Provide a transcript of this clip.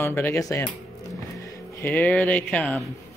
But I guess I am. Here they come.